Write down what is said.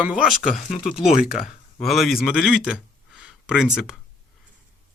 Важко, ну, тут логіка. В голові змоделюйте принцип.